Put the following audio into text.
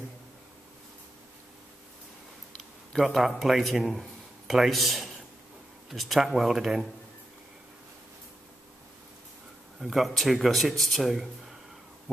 Got that plate in place, just tack welded in. I've got two gussets to